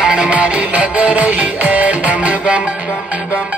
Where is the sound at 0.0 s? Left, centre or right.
Centre.